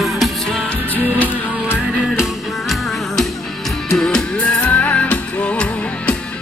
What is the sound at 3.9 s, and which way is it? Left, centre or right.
Music, centre.